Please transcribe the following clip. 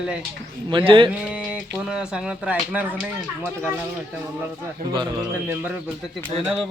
म्हणजे आम्ही कोण सांगणार तर ऐकणारच नाही, मत घालणार नाही म्हणणार. मेंबर बोलतात ते.